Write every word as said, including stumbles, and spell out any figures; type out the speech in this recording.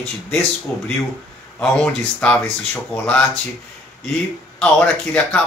Descobriu aonde estava esse chocolate e a hora que ele acabou.